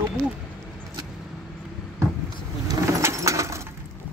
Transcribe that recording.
Трубу.